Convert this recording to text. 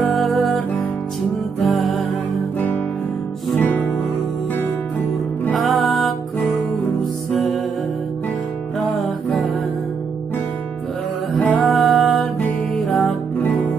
Tercinta, syukur aku serahkan ke hadirat-Mu.